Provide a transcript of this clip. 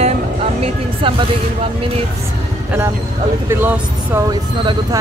I'm meeting somebody in 1 minute and I'm a little bit lost, so it's not a good time.